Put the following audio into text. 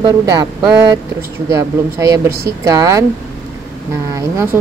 Baru dapet, terus juga belum saya bersihkan. Nah, ini langsung.